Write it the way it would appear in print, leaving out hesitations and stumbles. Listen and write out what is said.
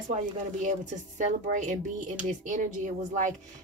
That's why you're going to be able to celebrate and be in this energy. It was like